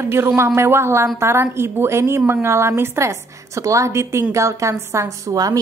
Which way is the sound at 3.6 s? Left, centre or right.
Right.